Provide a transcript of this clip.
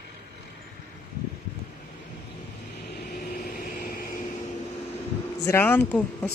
Зранку.